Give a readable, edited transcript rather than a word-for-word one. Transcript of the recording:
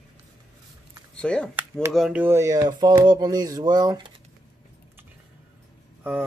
So yeah, we're going to do a follow-up on these as well.